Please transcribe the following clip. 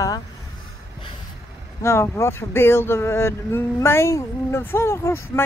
Nou, wat voor beelden. Volgens mijn.